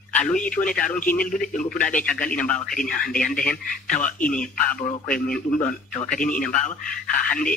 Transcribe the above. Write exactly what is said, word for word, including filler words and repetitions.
A loyi toon e ta ronki neldude ɓe goppuɗa ɓe caggal, ina mbawa kadi ne ha hande yande hen, tawa ine paaboro koye mumen ɗum ɗon, tawa kadi ne ina mbawa ha hande.